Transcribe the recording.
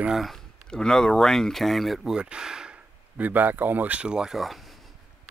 You know, if another rain came, it would be back almost to like a